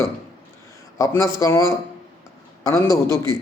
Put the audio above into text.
आपणास कळवण्यास आनंद होतो की.